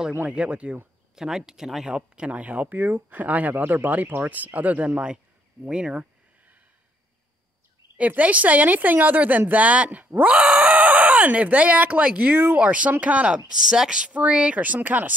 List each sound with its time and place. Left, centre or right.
0.3 s speech: centre
1.1 s speech: centre
1.9 s speech: centre
5.7 s a sound: centre
8.0 s speech: right
12.3 s speech: right
12.5 s speech: right
13.5 s speech: centre; by 15.1 s right